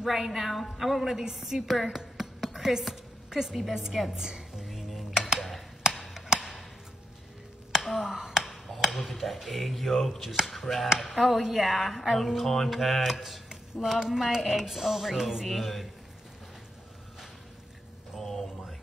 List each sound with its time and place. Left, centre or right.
0.0 s a woman's voice: centre
1.8 s music: centre
3.7 s a woman's voice: centre
4.1 s music: centre
4.6 s music: centre
5.1 s a sound: centre
5.9 s chop: centre
7.8 s finger snapping: centre
8.5 s a sound: centre
8.9 s speech: centre
18.1 s a sound: centre